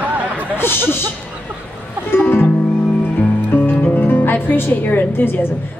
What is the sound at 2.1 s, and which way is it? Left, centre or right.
Music, left.